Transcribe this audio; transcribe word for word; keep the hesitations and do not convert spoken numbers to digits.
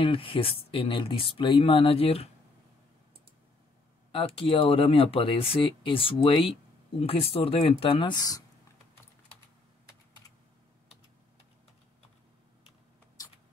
El, en el Display Manager, aquí ahora me aparece Sway, un gestor de ventanas.